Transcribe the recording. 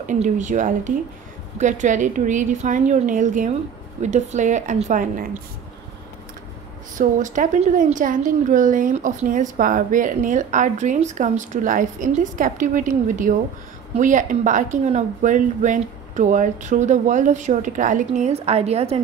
Individuality. Get ready to redefine your nail game with the flair and finance. So step into the enchanting realm of Nailsbar, where nail art dreams comes to life. In this captivating video, we are embarking on a whirlwind tour through the world of short acrylic nails, ideas and